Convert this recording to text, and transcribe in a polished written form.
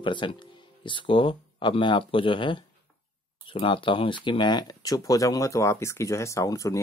इसको अब मैं आपको जो है सुनाता हूँ। इसकी मैं चुप हो जाऊंगा तो आप इसकी जो है साउंड सुनिए।